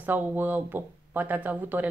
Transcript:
Sau poate ați avut o